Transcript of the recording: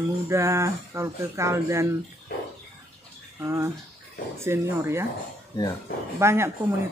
Muda, kaul kekal dan senior ya. Ya. Banyak komunitas.